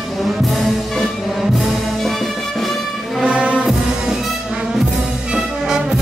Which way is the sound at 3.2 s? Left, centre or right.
Right.